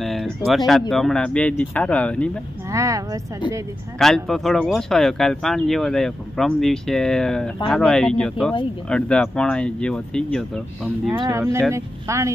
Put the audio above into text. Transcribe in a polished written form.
વરસાદ તો હમણાં 2 દી સારો આવે નહીં ભાઈ? હા, વરસાદ 2 દી. કાલ તો થોડોક ઓછો આવ્યો, કાલ પાણી જેવો જ આવ્યો, પણ પરમ દિવસે સારો આવી ગયો તો અડધા પોણા જેવો થઈ ગયો તો પરમ દિવસે વરસાદ. પાણી.